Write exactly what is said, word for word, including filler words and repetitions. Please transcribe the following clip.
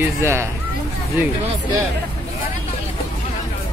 Giza Zoo.